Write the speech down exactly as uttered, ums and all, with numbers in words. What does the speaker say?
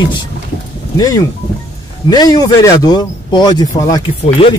Nenhum. Nenhum vereador pode falar que foi ele.